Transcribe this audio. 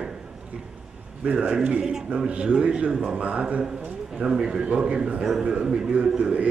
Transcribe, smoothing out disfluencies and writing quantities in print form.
Bây giờ anh bị nó dưới xương gò má cơ, nên mình phải có kim dài hơn nữa, mình đưa từ.